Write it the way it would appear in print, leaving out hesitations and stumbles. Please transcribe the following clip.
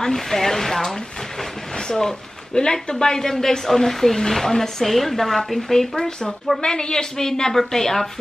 One fell down. So we like to buy them, guys, on a thingy, on a sale, the wrapping paper. So for many years we never pay up.